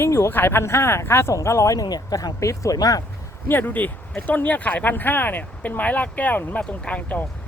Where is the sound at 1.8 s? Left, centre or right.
Left.